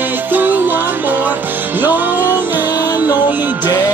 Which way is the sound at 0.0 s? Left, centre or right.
Right.